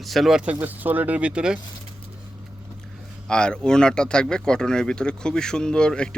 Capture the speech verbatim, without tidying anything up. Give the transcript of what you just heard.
সালোয়ার থাকবে সলিডের ভিতরে, আর ওড়নাটা থাকবে কটনের ভিতরে। খুবই সুন্দর একটি।